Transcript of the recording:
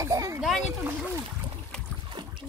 Да, они тут жрут.